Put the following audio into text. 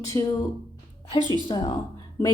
To 할 수 있어요.